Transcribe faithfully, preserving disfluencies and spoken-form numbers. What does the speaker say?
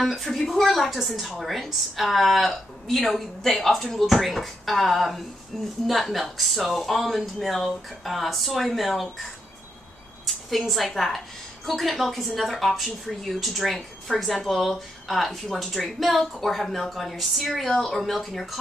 Um, for people who are lactose intolerant, uh, you know, they often will drink um, nut milk, so almond milk, uh, soy milk, things like that. Coconut milk is another option for you to drink. For example, uh, if you want to drink milk or have milk on your cereal or milk in your coffee.